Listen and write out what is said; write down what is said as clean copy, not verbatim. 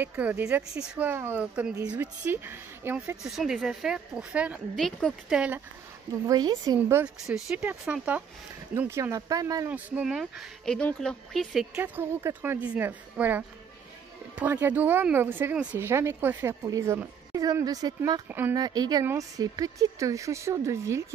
Avec des accessoires comme des outils. Et en fait, ce sont des affaires pour faire des cocktails. Donc vous voyez, c'est une box super sympa. Donc il y en a pas mal en ce moment. Et donc leur prix, c'est 4,99 €. Voilà. Pour un cadeau homme, vous savez, on ne sait jamais quoi faire pour les hommes. Les hommes de cette marque, on a également ces petites chaussures de ville qui